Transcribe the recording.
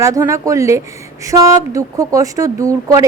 আরাধনা করলে সব দুঃখ কষ্ট দূর করে।